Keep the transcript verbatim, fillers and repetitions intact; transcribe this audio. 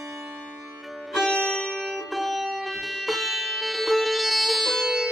(no speech)